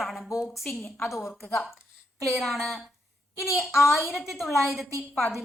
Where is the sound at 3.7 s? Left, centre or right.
Left.